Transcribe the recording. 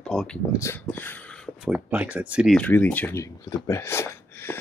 Parking lots for bikes. That city is really changing for the best.